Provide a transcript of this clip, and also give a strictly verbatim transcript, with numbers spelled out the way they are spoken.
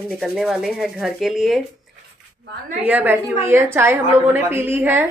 निकलने वाले हैं घर के लिए। प्रिया बैठी हुई है, चाय हम लोगों ने पी ली है।